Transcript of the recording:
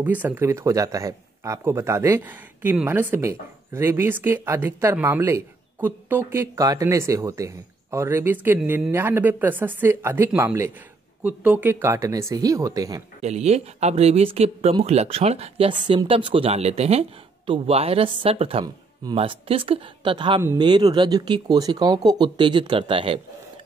भी संक्रमित हो जाता है। आपको बता दें कि मनुष्य में रेबीज के अधिकतर मामले कुत्तों के काटने से होते हैं और रेबीज के 99% से अधिक मामले कुत्तों के काटने से ही होते हैं। चलिए अब रेबीज के प्रमुख लक्षण या सिम्टम्स को जान लेते हैं। तो वायरस सर्वप्रथम मस्तिष्क तथा मेरुरज्जु की कोशिकाओं को उत्तेजित करता है।